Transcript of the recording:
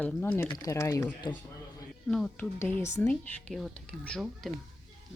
Але воно не витирає ото. Ну, тут, де є знижки, отаким жовтим.